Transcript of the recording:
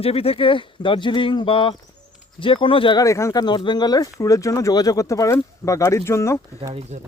JP থেকে দার্জিলিং বা যে কোনো জায়গার এখানকার নর্থ বেঙ্গলের ট্যুরের জন্য যোগাযোগ করতে পারেন বা গাড়ির জন্য। গাড়ির জন্য।